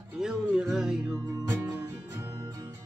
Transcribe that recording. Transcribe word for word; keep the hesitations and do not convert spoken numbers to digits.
Я умираю.